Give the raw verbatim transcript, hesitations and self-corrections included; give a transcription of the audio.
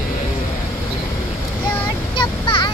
ದೊಡ್ಡಪ್ಪ.